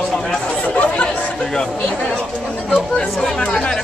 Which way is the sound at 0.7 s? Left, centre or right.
Left.